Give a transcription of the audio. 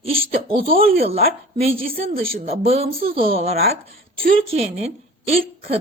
İşte o zor yıllar meclisin dışında bağımsız olarak Türkiye'nin ilk